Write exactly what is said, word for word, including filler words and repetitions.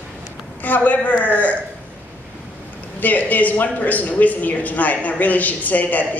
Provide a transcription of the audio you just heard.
However, there, there's one person who isn't here tonight, and I really should say that.